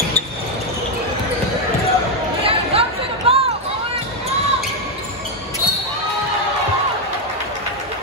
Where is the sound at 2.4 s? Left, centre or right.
Right.